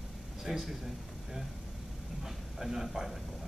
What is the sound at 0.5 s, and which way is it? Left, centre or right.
Speech, centre.